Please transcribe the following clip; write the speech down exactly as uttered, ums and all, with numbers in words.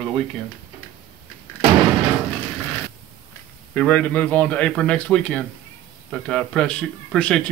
The weekend. Be ready to move on to apron next weekend. But I uh, appreciate you.